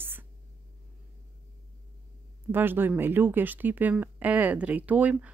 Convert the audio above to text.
Vazhdojmë me lugë, e shtypim, e drejtojmë.